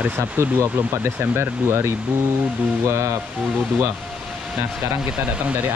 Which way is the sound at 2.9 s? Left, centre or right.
Right.